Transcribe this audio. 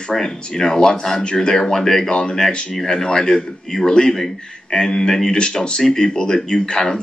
Friends. You know, a lot of times you're there one day, gone the next, and you had no idea that you were leaving, and then you just don't see people that you kind of